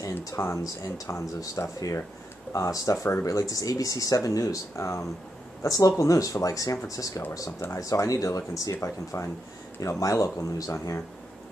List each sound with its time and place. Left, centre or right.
0.4 s speech: left
5.6 s speech: left